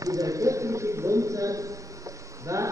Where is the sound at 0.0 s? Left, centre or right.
Right.